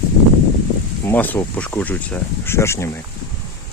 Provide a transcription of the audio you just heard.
Масово пошкоджуються шершнями.